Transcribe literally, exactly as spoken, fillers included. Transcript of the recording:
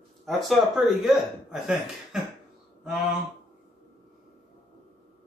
That's uh, pretty good, I think. um.